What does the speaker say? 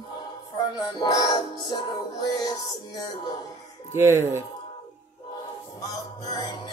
From the north to the west, nigga. Yeah.